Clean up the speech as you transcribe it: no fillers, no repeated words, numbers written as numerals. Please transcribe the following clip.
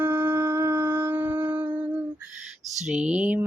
Shri.